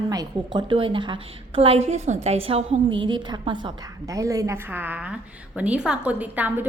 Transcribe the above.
ใหม่คูคตด้วยนะคะ ใครที่สนใจเช่าห้องนี้รีบทักมาสอบถามได้เลยนะคะ วันนี้ฝากกดติดตามไปด้วย